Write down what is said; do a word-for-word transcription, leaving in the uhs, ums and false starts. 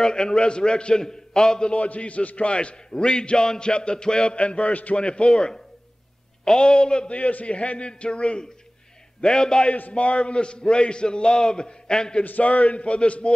And resurrection of the Lord Jesus Christ. Read John chapter twelve and verse twenty-four. All of this he handed to Ruth. Thereby his marvelous grace and love and concern for this